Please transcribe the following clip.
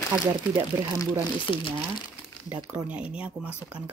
Agar tidak berhamburan isinya, dakronnya ini aku masukkan ke